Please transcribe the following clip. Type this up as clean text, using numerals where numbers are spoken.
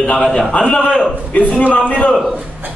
나가자. 안 나가요. 예수님 안 믿어요.